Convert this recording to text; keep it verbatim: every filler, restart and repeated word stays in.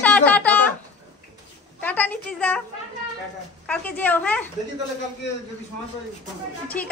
Tata tata Nitish দা, কালকে যেও। হ্যাঁ দেখি তাহলে কালকে যদি সময় পাই। ঠিক।